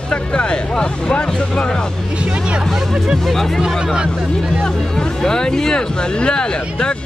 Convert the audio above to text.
Такая. 22 градуса. Еще нет. Конечно, ляля. Так.